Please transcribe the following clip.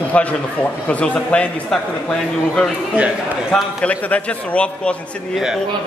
Composure in the fight because there was a plan, you stuck to the plan, you were very cool, calm, collected. They just arrived, guys, in Sydney Airport.